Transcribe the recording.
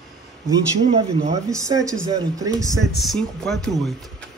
21 99 703 7548.